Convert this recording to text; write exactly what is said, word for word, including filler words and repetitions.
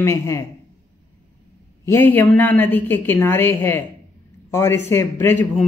में है। यह यमुना नदी के किनारे है और इसे ब्रजभूमि।